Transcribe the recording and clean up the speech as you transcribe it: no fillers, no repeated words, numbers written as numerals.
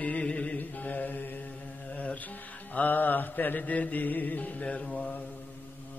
Ah deli dediler vay.